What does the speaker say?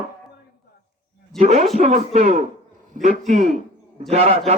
যে ওই সমস্ত ব্যক্তি যারা।